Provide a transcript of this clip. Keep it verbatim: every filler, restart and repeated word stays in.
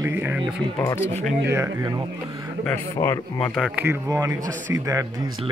And different parts of India, you know, that for Mata Kheer Bhawani, just see that these.